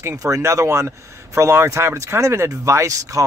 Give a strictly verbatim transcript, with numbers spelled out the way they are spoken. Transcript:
For another one for a long time, but it's kind of an advice column.